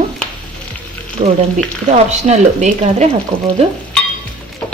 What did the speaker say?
ಗೋಡಂಬಿ, ಇದು ಆಪ್ಷನಲ್ಲು, ಬೇಕಾದರೆ ಹಾಕ್ಕೋಬೋದು.